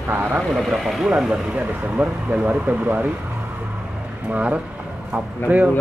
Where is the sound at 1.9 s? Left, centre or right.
Right.